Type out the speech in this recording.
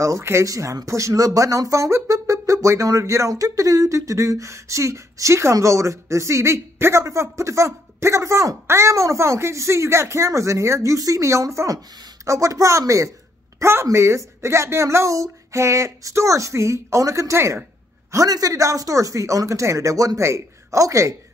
Okay, I'm pushing the little button on the phone, whoop, whoop, whoop, whoop, waiting on her to get on. Do, do, do, do, do. She comes over to the CB, pick up the phone, put the phone, pick up the phone. I am on the phone. Can't you see you got cameras in here? You see me on the phone. What the problem is? Problem is the goddamn load had storage fee on the container. $150 storage fee on the container that wasn't paid. Okay.